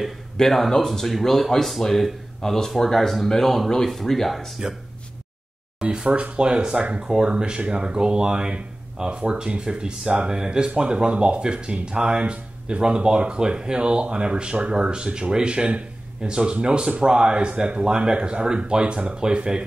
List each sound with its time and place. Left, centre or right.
0.4 s speech: centre
6.0 s speech: right
6.3 s speech: right